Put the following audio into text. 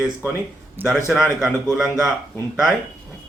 చేసుకొని దర్శనానికి అనుకూలంగా ఉంటాయి.